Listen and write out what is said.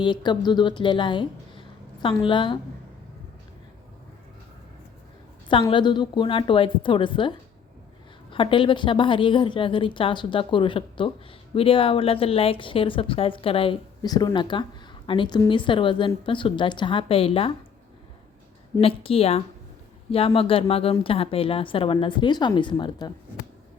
1 cup दूध ओतलेलं आहे. चांगलं दूध उकळून आटवायचं थोडंसं. हॉटेलपेक्षा भारी घरच्या घरी चहासुद्धा करू शकतो. व्हिडिओ आवडला तर like, share, subscribe करायला विसरू नका. आणि तुम्ही सर्वजण पण सुद्धा चहा प्यायला नक्की या. या मग गरमागरम चहा प्यायला. सर्वांना श्री स्वामी समर्थ.